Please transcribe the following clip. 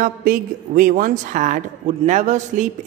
Pig we once had would never sleep.